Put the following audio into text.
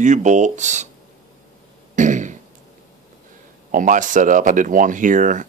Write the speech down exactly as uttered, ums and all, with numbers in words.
U-bolts on my setup. I did one here.